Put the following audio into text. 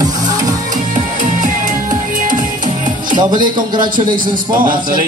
So, muli, congratulations po. At Congratulations.